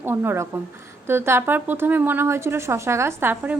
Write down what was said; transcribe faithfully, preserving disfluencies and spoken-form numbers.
অন্যরকম। তো তারপর প্রথমে মনে হয়েছিল শশা গাছ, তারপরে।